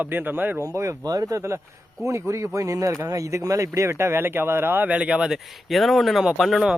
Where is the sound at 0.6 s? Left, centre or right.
Right.